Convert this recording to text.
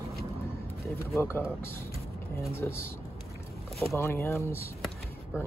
David Wilcox, Kansas, couple Boney M's, Burnt.